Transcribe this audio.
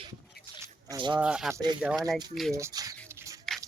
હવે આપણે જવાના છીએ.